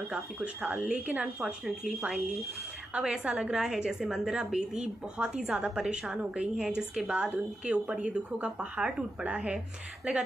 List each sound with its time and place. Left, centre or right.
0.1 s speech: right
1.4 s a woman's voice: centre
3.0 s a woman's voice: centre